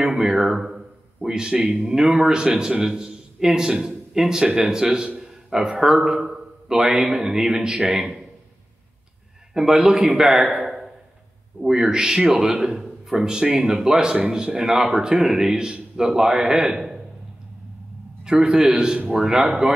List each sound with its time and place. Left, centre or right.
0.0 s speech: centre
5.2 s a sound: centre
6.0 s a man's voice: centre
9.5 s a man's voice: centre
18.2 s speech: centre